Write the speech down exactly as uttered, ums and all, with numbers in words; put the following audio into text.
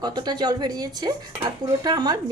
কতটা জল বেরিয়েছে, আর পুরোটা আমার।